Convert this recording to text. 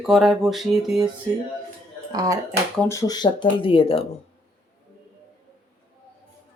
কড়াই বসিয়ে দিয়েছি, আর এখন সর্ষের তেল দিয়ে দেব।